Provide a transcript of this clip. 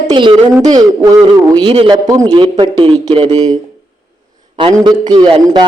இருந்து ஒரு உயிரிழப்பும் ஏற்பட்டிருக்கிறது. அன்புக்கு அன்பா.